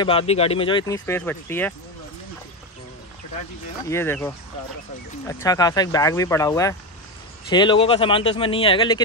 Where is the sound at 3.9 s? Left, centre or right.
Centre.